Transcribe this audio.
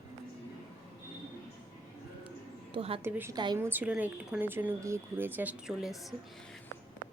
তো হাতে বেশি টাইমও ছিল না, একটুক্ষণের জন্য গিয়ে ঘুরে জাস্ট চলে এসেছি।